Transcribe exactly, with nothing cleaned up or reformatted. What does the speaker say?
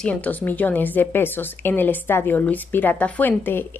Millones de pesos en el Estadio Luis Pirata Fuente.